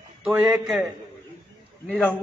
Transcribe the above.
तो एक निरहुआ।